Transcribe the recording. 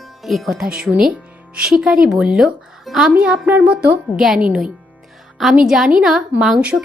এ কথা শুনে শিকারী বলল, আমি আপনার মতো জ্ঞানী নই। আমি জানি না মাংস।